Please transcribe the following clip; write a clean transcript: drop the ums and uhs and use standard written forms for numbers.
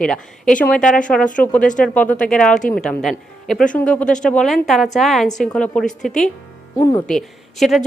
এ সময় তারা স্বরাষ্ট্র উপদেষ্টার পদত্যাগের আলটিমেটাম দেন। এ প্রসঙ্গে উপদেষ্টা বলেন, তারা চায় আইন শৃঙ্খলা পরিস্থিতি উন্নতি, সেটার।